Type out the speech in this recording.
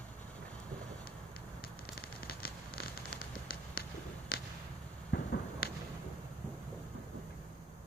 (no speech)